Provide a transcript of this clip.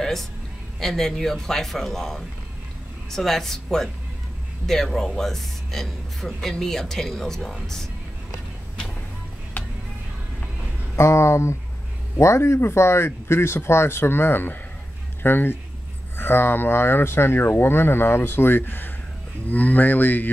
And then you apply for a loan. So that's what their role was in me obtaining those loans. Why do you provide beauty supplies for men? I understand you're a woman, and obviously mainly